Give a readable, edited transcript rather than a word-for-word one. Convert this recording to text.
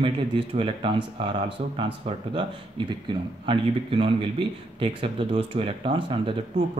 Ultimately these two electrons are also transferred to the ubiquinone, and ubiquinone will be takes up those two electrons, and the two